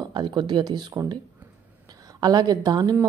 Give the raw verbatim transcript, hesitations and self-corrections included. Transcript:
అది కొద్దిగా తీసుకోండి. అలాగే దానిమ్మ.